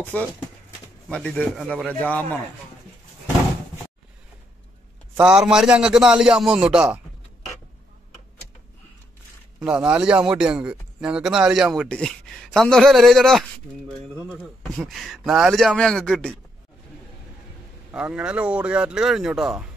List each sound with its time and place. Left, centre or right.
0.0 s a man's voice: centre
5.1 s a man's voice: centre
9.6 s a man's voice: centre
17.9 s a man's voice: centre